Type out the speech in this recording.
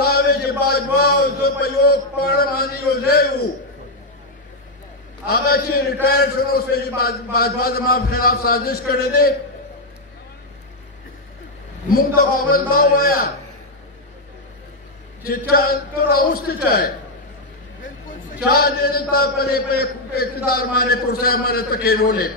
دا وی چې باجوه او زه په یو پاڼه باندې یو ځای وو. هغه چې ریټایر شو نو چې باجوه زما په خلاف سازش کړی دی. مونږ ته خو اول دا ووایه چې چا ته راوستې، چا دې تا په اقتدار باندې، کرسۍ باندې ته کېنولې.